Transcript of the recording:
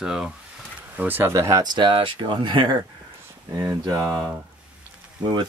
So I always have the hat stash going there, and went with